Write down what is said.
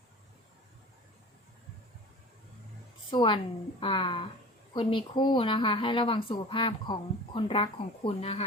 ส่วน คนมีคู่นะคะ ให้ระวังสุขภาพของคนรักของคุณนะคะ